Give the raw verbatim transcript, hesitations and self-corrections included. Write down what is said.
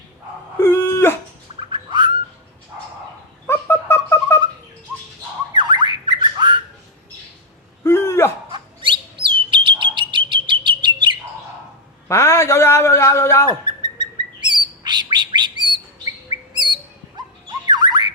เฮ้ย ปั๊บปั๊บปั๊บปั๊บปั๊บ เฮ้ย มายาวๆยาวๆยาวๆ